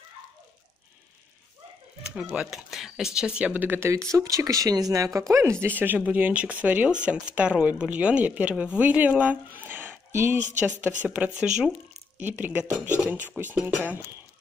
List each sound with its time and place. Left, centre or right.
2.0 s speech: centre; by 3.9 s right
3.9 s speech: right
5.3 s speech: right
5.7 s speech: right
12.2 s speech: right